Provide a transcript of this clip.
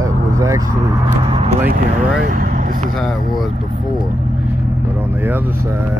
It was actually blinking right. This is how it was before. But on the other side,